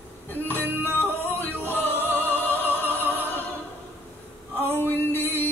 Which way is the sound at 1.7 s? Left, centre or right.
Left.